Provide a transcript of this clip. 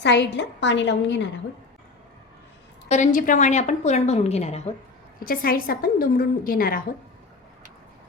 साईडला पाणी लावून घेणार आहोत. करंजीप्रमाणे आपण पुरण भरून घेणार आहोत. याच्या साईड्स आपण दुमडून घेणार आहोत.